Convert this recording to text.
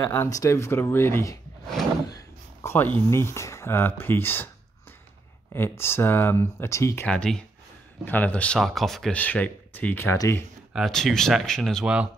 And today we've got a really quite unique piece. It's a tea caddy, kind of a sarcophagus shaped tea caddy, two section as well.